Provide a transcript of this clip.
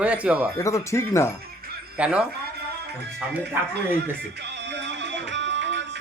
হয়ে যাচ্ছি বাবা। এটা তো ঠিক না। কেন? সামনে কাকু হয়ে যেতেছে।